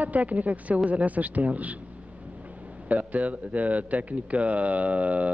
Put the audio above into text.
A técnica que você usa nessas telas? É a técnica.